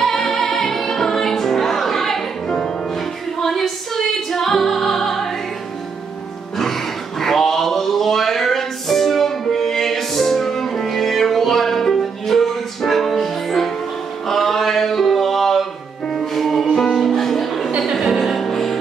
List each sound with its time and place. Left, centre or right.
0.0 s music: centre
2.4 s music: centre
3.3 s music: centre
6.5 s a sound: centre
14.2 s music: centre
17.6 s music: centre
17.9 s music: centre